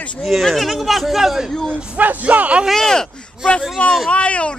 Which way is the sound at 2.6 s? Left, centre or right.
Centre.